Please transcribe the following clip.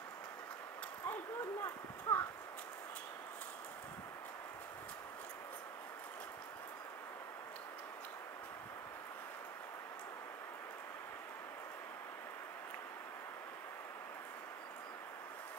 I go not.